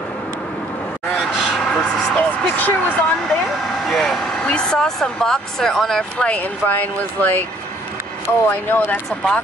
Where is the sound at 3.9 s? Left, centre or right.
Centre.